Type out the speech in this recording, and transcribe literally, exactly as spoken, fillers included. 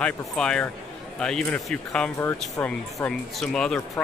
Hiperfire, uh, even a few converts from, from some other